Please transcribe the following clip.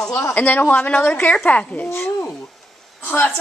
And then he'll have another care package. Ooh. Oh, that's